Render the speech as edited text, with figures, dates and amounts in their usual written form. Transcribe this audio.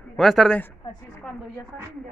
Buenas tardes. Así es cuando ya salen.